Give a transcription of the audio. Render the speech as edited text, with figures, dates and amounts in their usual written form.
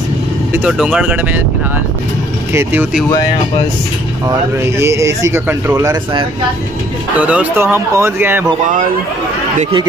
अभी तो डोंगरगढ़ में है फिलहाल, खेती उती हुआ है यहाँ बस, और ये एसी का कंट्रोलर है शायद। तो दोस्तों हम पहुंच गए हैं भोपाल। देखिए।